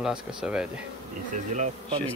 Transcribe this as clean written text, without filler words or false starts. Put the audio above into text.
Las că se vede. This de la familie.